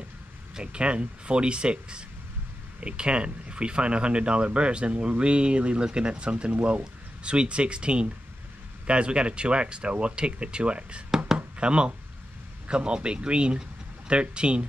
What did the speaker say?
It can. 46. It can. If we find a $100 burst, then we're really looking at something. Whoa. Sweet 16. Guys, we got a 2x though. We'll take the 2x. Come on. Come on, big green. 13.